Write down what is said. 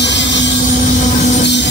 (no speech)